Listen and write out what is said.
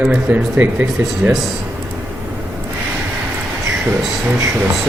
Geometrilerimizi tek tek seçeceğiz. Şurası, şurası.